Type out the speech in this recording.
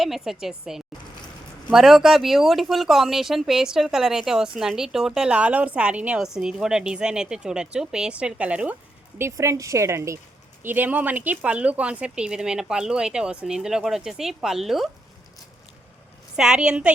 Message చేసేయండి. మరొక beautiful combination pastel colour అయితే వస్తుందండి. Total all over శారీనే వస్తుంది. ఇది కూడా డిజైన్ అయితే చూడొచ్చు. Pastel colour, different shade అండి. ఇదేమో మనకి పళ్ళు కాన్సెప్ట్, ఈ విధమైన పళ్ళు అయితే వస్తుంది. ఇందులో కూడా వచ్చేసి పళ్ళు, శారీ అంతా.